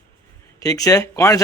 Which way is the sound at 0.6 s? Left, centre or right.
Centre.